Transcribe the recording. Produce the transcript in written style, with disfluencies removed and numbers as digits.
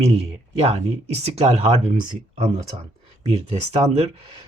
Milli, yani İstiklal Harbimizi anlatan bir destandır.